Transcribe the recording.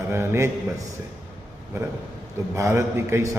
કારણે જ બચશે, બરાબર? તો ભારતની કઈ